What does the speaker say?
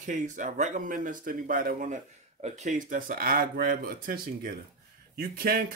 Case. I recommend this to anybody that want a case that's an eye grabber, attention getter. You can